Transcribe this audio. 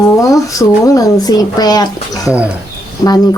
สูง 148 เออ บาดนี้